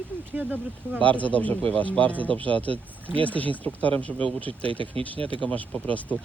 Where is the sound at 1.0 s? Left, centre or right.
Left.